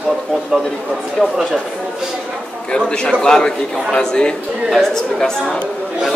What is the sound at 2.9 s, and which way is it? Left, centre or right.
A man's voice, centre.